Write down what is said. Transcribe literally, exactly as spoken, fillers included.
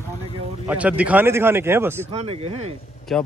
अच्छा, दिखाने दिखाने के हैं बस, दिखाने के हैं। क्या।